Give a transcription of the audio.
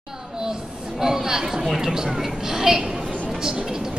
もう相撲が。相撲一直線で。はい。ちなみに。